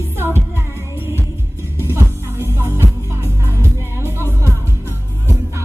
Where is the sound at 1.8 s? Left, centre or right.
Right.